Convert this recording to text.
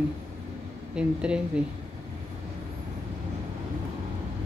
En 3D.